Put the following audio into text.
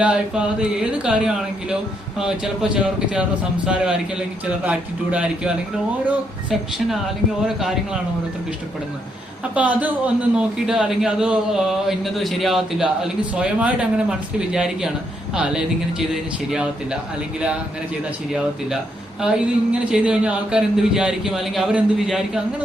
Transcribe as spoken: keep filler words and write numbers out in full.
ഇപ്പം അത് ഏത് കാര്യമാണെങ്കിലും ചിലപ്പോൾ ചിലർക്ക് ചിലരുടെ സംസാരമായിരിക്കും, അല്ലെങ്കിൽ ചിലരുടെ ആറ്റിറ്റ്യൂഡായിരിക്കും, അല്ലെങ്കിൽ ഓരോ സെക്ഷൻ അല്ലെങ്കിൽ ഓരോ കാര്യങ്ങളാണ് ഓരോരുത്തർക്ക് ഇഷ്ടപ്പെടുന്നത്. അപ്പോൾ അത് ഒന്ന് നോക്കിയിട്ട് അല്ലെങ്കിൽ അത് ഇന്നത് ശരിയാവത്തില്ല, അല്ലെങ്കിൽ സ്വയമായിട്ട് അങ്ങനെ മനസ്സിൽ വിചാരിക്കുകയാണ്, ആ അല്ലെ ഇതിങ്ങനെ ചെയ്ത് കഴിഞ്ഞാൽ ശരിയാവത്തില്ല, അല്ലെങ്കിൽ അങ്ങനെ ചെയ്താൽ ശരിയാവത്തില്ല, ഇത് ഇങ്ങനെ ചെയ്ത് കഴിഞ്ഞാൽ ആൾക്കാർ എന്ത് വിചാരിക്കും, അല്ലെങ്കിൽ അവരെന്ത് വിചാരിക്കും, അങ്ങനെ.